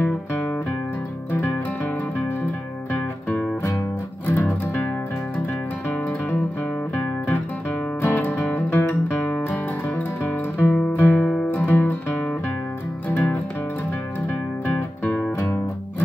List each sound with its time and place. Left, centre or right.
2.9 s music: left
8.0 s music: left
13.1 s music: left
15.0 s music: centre